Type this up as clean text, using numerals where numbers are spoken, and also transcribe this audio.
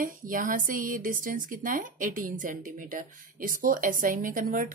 यहाँ से ये डिस्टेंस कितना है 18 सेंटीमीटर। इसको एसआई में कन्वर्ट।